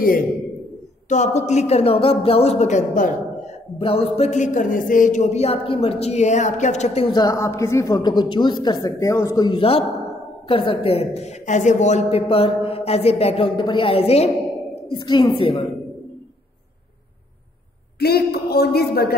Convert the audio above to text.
लिए तो आपको क्लिक करना होगा ब्राउज बटन पर। ब्राउज पर क्लिक करने से जो भी आपकी मर्जी है, आपकी आवश्यकता के अनुसार आप किसी भी फोटो को चूज कर सकते हैं और उसको यूज आप कर सकते हैं as a wallpaper, as a background paper या as a screen saver. Click on this button.